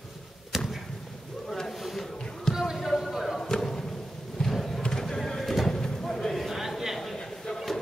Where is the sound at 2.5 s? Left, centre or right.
Centre.